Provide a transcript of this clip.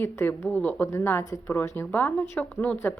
Було 11 порожніх баночок. Ну, це